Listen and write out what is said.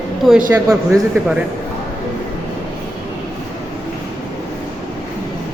তো এসে একবার ঘুরে যেতে পারেন।